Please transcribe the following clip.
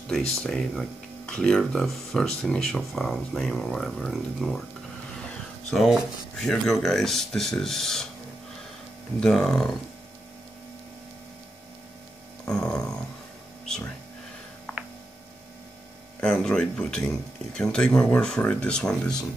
They say like clear the first initial file's name or whatever, and it didn't work. So here you go, guys. This is the Android booting. You can take my word for it, this one doesn't.